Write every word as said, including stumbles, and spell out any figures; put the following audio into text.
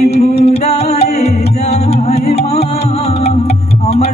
ফুরায়ে যায় মা আমার।